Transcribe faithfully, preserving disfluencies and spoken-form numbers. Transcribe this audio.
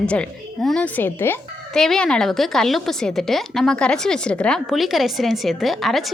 மஞ்சள் மூணும் சேர்த்து தேவையான அளவுக்கு கல்லுப்பு சேர்த்துட்டு நம்ம கரைச்சி வச்சுருக்கிற புளி கரைசலையும் சேர்த்து அரைச்சி.